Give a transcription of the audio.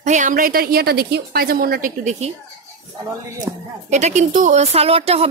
ভাই আমরা এটার ইয়াটা দেখি, পায়জামা ওড়নাটা একটু দেখি। এটা কিন্তু সালোয়ারটা হবে।